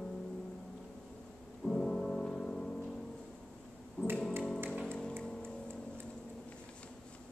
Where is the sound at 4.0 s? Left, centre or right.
Right.